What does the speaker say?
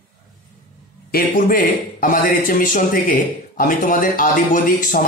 এর পূর্বে আমাদের এইচএম মিশন থেকে আমি তোমাদের আদি বৈদিক।